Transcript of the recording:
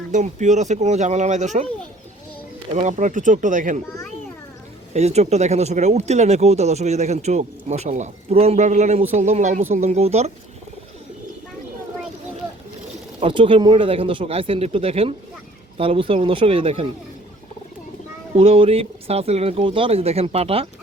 একদম পিওর আছে, কোনো ঝামেলা নাই দর্শক। এবং আপনারা একটু চোখটা দেখেন, এই যে চোখটা দেখেন দর্শক, এটা উঠতি লাইনে কবুতর দর্শক। এই যে দেখেন চোখ, মাশাআল্লাহ, পুরান ব্লাড লাইনে মুসলদম, লাল মুসলদম কবুতর। আর চোখের মনিটা দেখেন দর্শক, আইসেন্ট একটু দেখেন তাহলে বুঝতে পারবেন দর্শক। এই যে দেখেন উড়াউড়ি সারাসি লাইনের কবুতর, এই যে দেখেন পাটা।